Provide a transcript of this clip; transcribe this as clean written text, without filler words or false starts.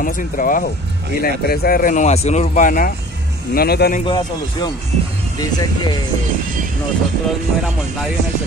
Estamos sin trabajo y la empresa de renovación urbana no nos da ninguna solución. Dice que nosotros no éramos nadie en el sector.